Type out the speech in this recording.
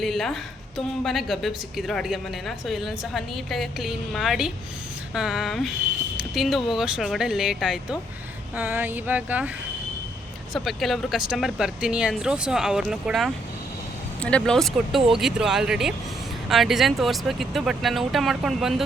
ಇಲ್ಲ, ತುಂಬಾ ಗಬ್ಬೆಬ್ ಸಿಕ್ಕಿದ್ರು ಅಡುಗೆ ಮನೇನ. ಸೊ ಎಲ್ಲನೂ ಸಹ ನೀಟಾಗಿ ಕ್ಲೀನ್ ಮಾಡಿ ತಿಂದು ಹೋಗೋಷ್ಟ್ರೊಳಗಡೆ ಲೇಟ್ ಆಯಿತು. ಇವಾಗ ಸ್ವಲ್ಪ ಕೆಲವೊಬ್ರು ಕಸ್ಟಮರ್ ಬರ್ತೀನಿ ಅಂದರು. ಸೊ ಅವ್ರನ್ನೂ ಕೂಡ, ಅಂದರೆ ಬ್ಲೌಸ್ ಕೊಟ್ಟು ಹೋಗಿದ್ರು ಆಲ್ರೆಡಿ, ಡಿಸೈನ್ ತೋರಿಸ್ಬೇಕಿತ್ತು. ಬಟ್ ನಾನು ಊಟ ಮಾಡ್ಕೊಂಡು ಬಂದು.